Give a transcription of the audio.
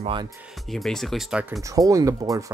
You can basically start controlling the board from